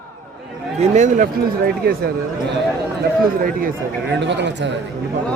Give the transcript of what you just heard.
దీన్ని ఏంది లెఫ్ట్ నుంచి రైట్కి వేసారు, లెఫ్ట్ నుంచి రైట్కి వేసారు. రెండు పక్కల వస్తుంది అది.